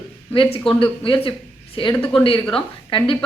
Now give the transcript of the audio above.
முயற்சி எடுத்துக்கொண்டு இருக்கிறோம். கண்டிப்பாக.